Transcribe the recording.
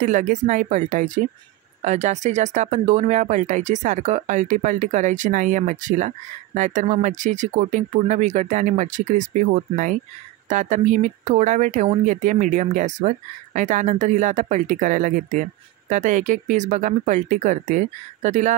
ती लगेच नाही पलटायची, जास्तीत जास्त आपण 2 वेळा पलटायची, सारखं अलटीपलटी करायची नाही आहे मच्छीला, नाहीतर मग मच्छीची कोटिंग पूर्ण बिघडते आणि मच्छी क्रिस्पी होत नाही. तर आता मी थोडा वेळ ठेवून घेते आहे मीडियम गॅसवर आणि त्यानंतर हिला आता पलटी करायला घेते. तर आता एक एक पीस बघा मी पलटी करते, तर तिला.